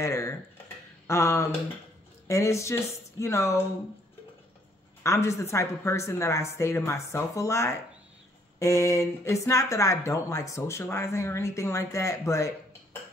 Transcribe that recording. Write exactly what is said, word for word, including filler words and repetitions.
Better. Um, and it's just, you know, I'm just the type of person that I stay to myself a lot. And it's not that I don't like socializing or anything like that, but